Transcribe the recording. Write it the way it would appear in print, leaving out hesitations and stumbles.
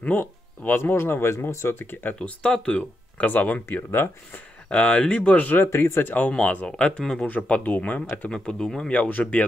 Но, возможно, возьму все-таки эту статую, коза-вампир, да? Либо же 30 алмазов. Это мы уже подумаем, это мы подумаем. Я уже бедный.